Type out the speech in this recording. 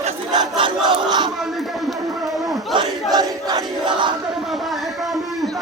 বাবা একালি।